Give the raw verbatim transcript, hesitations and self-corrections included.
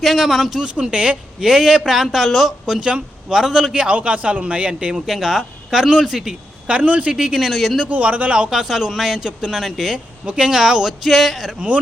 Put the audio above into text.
ముఖ్యంగా మనం చూసుకుంటే ఏ ఏ ప్రాంతాల్లో కొంచెం వరదలకి అవకాశాలు ఉన్నాయి అంటే ముఖ్యంగా కర్నూలు సిటీ. కర్నూలు సిటీకి నేను ఎందుకు వరదల అవకాశాలు ఉన్నాయని చెప్తున్నానంటే ముఖ్యంగా వచ్చే మూడు.